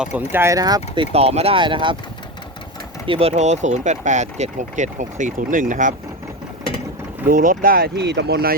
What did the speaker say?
สนใจนะครับ ติดต่อมาได้นะครับ ที่เบอร์โทร 0887676401 นะครับ ดูรถได้ที่ตำบลนา